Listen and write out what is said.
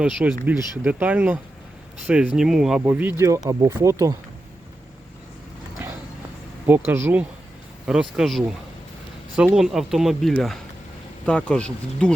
Щось більш детально. Все зніму або відео, або фото. Покажу, розкажу. Салон автомобіля також в дуже